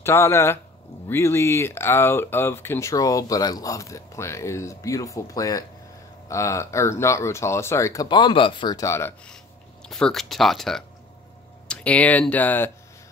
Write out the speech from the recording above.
Furcata, really out of control, but I love that plant. It is a beautiful plant. Or not Rotala, sorry, Cabomba furcata. And